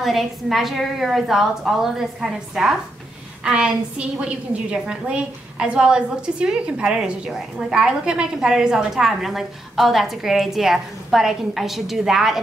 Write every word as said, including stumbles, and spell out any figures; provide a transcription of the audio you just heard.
Analytics, measure your results, all of this kind of stuff, and see what you can do differently, as well as look to see what your competitors are doing. Like, I look at my competitors all the time and I'm like, oh, that's a great idea, but I can, I should do that.